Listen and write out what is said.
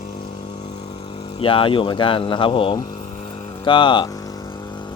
ยาวอยู่เหมือนกันนะครับผม ก็